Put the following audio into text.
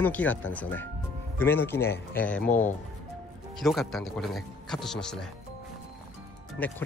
の木があったんですよね。梅の木ね、もうひどかったんで、これねカットしましたね。でこれ。